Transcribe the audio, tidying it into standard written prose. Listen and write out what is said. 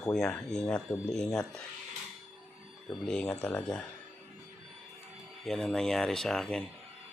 Kuya, ingat, doble ingat. Doble ingat talaga. Yan ang nangyari sa akin.